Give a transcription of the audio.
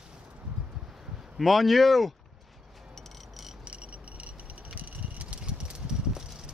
I'm on you.